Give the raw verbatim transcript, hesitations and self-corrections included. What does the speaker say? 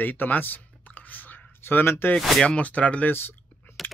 Videito más. Solamente quería mostrarles.